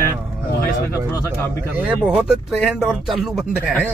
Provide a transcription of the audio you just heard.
वहाँ इसमें का थोड़ा सा काम भी कर ये बहुत ट्रेंड और चालू बंदे हैं।